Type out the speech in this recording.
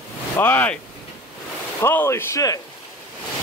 All right. Holy shit.